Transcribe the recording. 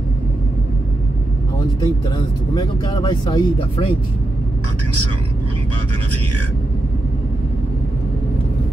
Aonde tem trânsito. Como é que o cara vai sair da frente? Atenção, lombada na via.